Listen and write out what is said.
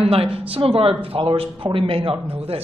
Now, some of our followers probably may not know this.